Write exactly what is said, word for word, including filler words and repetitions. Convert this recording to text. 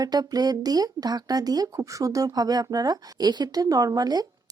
একটা প্লেট দিয়ে ঢাকনা দিয়ে খুব সুন্দরভাবে আপনারা এক্ষেত্রে নর্মালে।